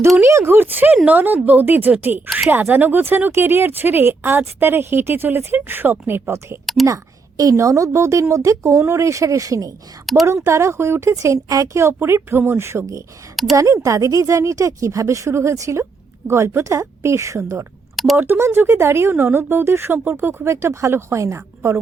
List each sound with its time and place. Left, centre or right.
0.2 s a woman's voice: right
6.8 s a sound: right
7.5 s speech: right
10.2 s speech: right
13.3 s speech: centre
13.6 s speech: right
17.9 s a sound: centre
18.2 s speech: right